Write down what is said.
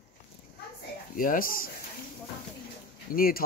Yes? You need to talk.